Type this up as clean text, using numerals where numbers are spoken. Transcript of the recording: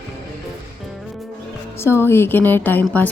So ಹೀಗೇ time pass.